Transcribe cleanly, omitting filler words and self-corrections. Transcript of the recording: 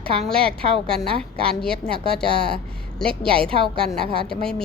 ครั้งแรกเท่ากันนะ การเย็บเนี่ยก็จะเล็กใหญ่เท่ากันนะคะ จะไม่มี